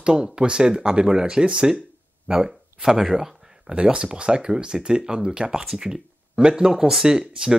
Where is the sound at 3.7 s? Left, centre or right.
Right.